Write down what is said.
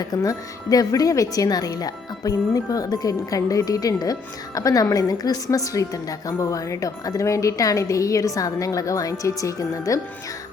കിടക്കുന്നത്. ഇതെവിടെയാണ് വെച്ചതെന്ന് അറിയില്ല. അപ്പോൾ ഇന്നിപ്പോൾ ഇത് കണ്ടു കിട്ടിയിട്ടുണ്ട്. അപ്പോൾ നമ്മളിന്ന് ക്രിസ്മസ് റീത്ത് ഉണ്ടാക്കാൻ പോവാണ് കേട്ടോ. അതിന് വേണ്ടിയിട്ടാണ് ഇത് ഈ ഒരു സാധനങ്ങളൊക്കെ വാങ്ങിച്ച് വെച്ചേക്കുന്നത്.